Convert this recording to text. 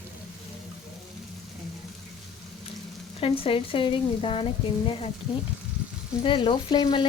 Friends, side ಸೈಡಿಗೆ ನಿಧಾನಕ್ಕೆ ಎಣ್ಣೆ ಹಾಕಿ, ಅಂದರೆ ಲೋ ಫ್ಲೇಮಲ್ಲೇ.